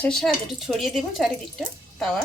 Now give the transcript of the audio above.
সাহায্যে একটু ছড়িয়ে দেবো চারিদিকটা তাওয়া।